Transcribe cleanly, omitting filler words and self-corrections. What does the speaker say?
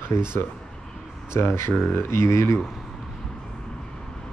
黑色，这样是 EV6。